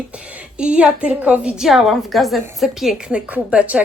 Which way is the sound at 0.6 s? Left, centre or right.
Centre.